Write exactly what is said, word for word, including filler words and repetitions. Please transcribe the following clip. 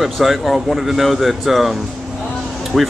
Website, I wanted to know that um, we've